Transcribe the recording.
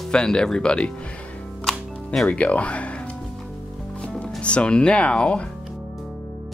Offend everybody. There we go. So now,